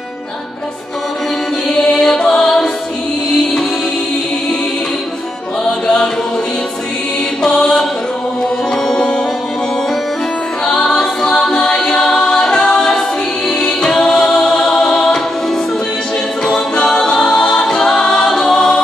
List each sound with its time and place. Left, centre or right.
1.7 s music: centre
7.4 s music: centre
8.8 s music: centre
10.6 s music: centre
16.4 s a capella: centre